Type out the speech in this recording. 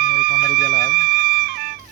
নীলফামারী জেলার।